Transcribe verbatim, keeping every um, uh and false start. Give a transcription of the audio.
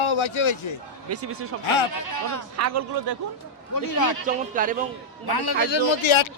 বাইচে বাইচে। বেশি বেশি সব হ্যাঁ। ছাগল। দর্শক, ছাগলগুলো দেখুন যে কি চমৎকার এবং মানে size ও- বাংলাদেশের মধ্যে একটা।